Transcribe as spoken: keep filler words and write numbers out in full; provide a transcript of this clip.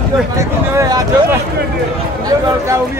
Lakini wewe acha. Najua utaumia.